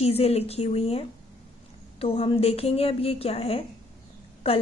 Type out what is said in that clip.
चीज़ें लिखी हुई हैं, तो हम देखेंगे अब ये क्या है।